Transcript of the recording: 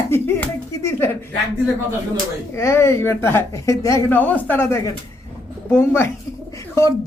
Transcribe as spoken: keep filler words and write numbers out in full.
এটা কি দিলেন? ডাক দিলে কথা শোনো ভাই। এই বেটা, দেখেন অবস্থাটা দেখেন, বোম্বাই ওর।